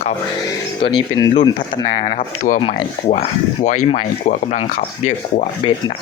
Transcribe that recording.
ครับ ตัวนี้เป็นรุ่นพัฒนานะครับ ตัวใหม่กว่าไว้ใหม่กว่ากำลังขับเยอะกว่าเบสหนัก